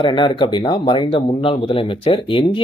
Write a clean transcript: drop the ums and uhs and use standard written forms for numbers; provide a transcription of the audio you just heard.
என்ன இருக்கு அப்படின்னா, மறைந்த முன்னாள் முதலமைச்சர் எம்ஜிஆர்.